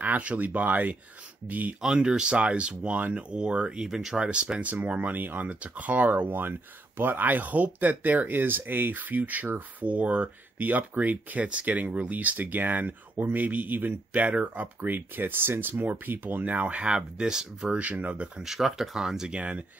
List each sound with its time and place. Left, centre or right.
0.0 s speech: right
2.0 s speech: centre
14.8 s speech: right; by 17.7 s centre
17.7 s speech: right
18.4 s speech: centre